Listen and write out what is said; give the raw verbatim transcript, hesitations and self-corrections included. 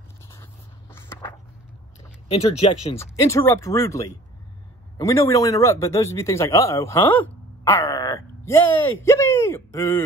Interjections. Interrupt rudely. And we know we don't interrupt, but those would be things like, uh-oh, huh? Arr, yay, yippee, boo.